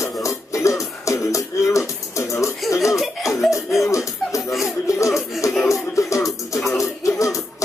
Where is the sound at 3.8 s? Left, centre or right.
Left.